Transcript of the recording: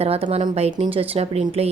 తర్వాత మనం బయట నుంచి వచ్చినప్పుడు ఇంట్లో.